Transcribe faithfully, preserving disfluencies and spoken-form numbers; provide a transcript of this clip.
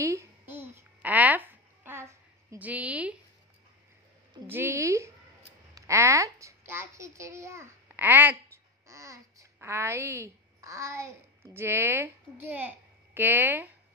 E F F G G H क्या खींच रही है? H H I I J J K.